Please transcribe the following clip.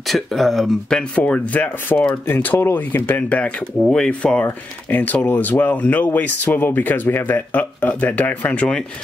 bend forward that far in total. He can bend back way far in total as well. No waist swivel because we have that diaphragm joint.